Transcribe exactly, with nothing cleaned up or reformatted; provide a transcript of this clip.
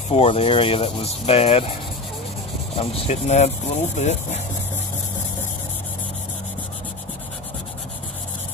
For the area that was bad. I'm just hitting that a little bit.